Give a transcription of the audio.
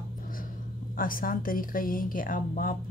आसान तरीका यही कि आप भाप।